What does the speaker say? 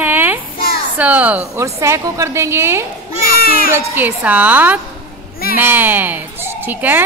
है स, और स को कर देंगे सूरज के साथ मैच, ठीक है।